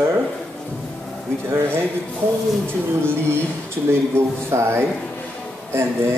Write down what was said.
With her hand, you continue lead to the both side, and then.